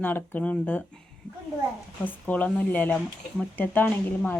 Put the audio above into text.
നടക്കുന്നുണ്ട്. അപ്പോൾ സ്കൂളൊന്നും ഇല്ലല്ലോ. മുറ്റത്താണെങ്കിൽ മഴ.